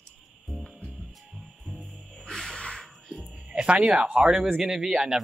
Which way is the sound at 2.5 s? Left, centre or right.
Left.